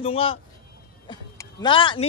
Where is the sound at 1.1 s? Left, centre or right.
Centre.